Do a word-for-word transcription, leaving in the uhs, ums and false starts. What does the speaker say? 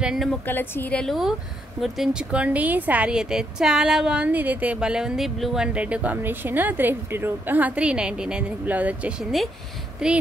రెండు ముక్కల చీరలు గుర్తుంచుకోండి. శారీ అయితే చాలా బాగుంది. ఇదైతే భలే ఉంది. Blue and red combination three fifty రూ three ninety nine. దీనికి బ్లౌజ్ వచ్చేసింది త్రీ.